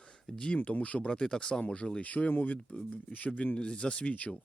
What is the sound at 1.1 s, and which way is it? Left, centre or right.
Speech, centre.